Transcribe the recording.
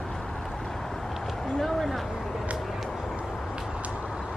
You know we're not gonna get a reaction.